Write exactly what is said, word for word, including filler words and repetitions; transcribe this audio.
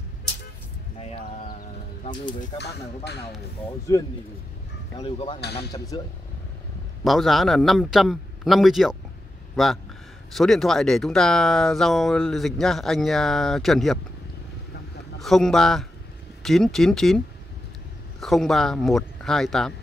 Này à, giao lưu với các bác nào, các bác nào có duyên thì giao lưu các bác là năm trăm rưỡi. Báo giá là năm trăm năm mươi triệu. Và số điện thoại để chúng ta giao dịch nhá, anh Trần Hiệp, không ba chín chín chín không ba một hai tám.